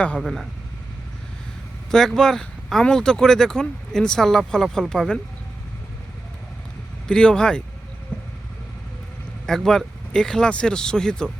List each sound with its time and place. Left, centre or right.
0.2 s speech: centre
1.9 s speech: centre
7.1 s speech: centre
8.1 s vehicle: left
9.5 s speech: centre